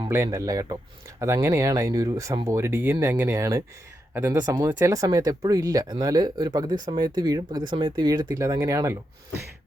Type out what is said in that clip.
Complaint അല്ല കേട്ടോ, അതങ്ങനെയാണ് അതിന്റെ ഒരു സംഭവം, ഒരു DNA അങ്ങനെയാണ്. അതെന്താ സംഭവം, ചില സമയത്ത് എപ്പോഴും ഇല്ല, എന്നാൽ ഒരു പകുതി സമയത്ത് വീഴും, പകുതി സമയത്ത് വീഴത്തില്ല, അതങ്ങനെയാണല്ലോ.